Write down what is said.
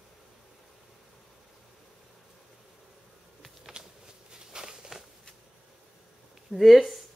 This